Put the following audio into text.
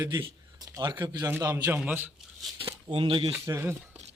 Değil. Arka planda amcam var. Onu da gösterelim.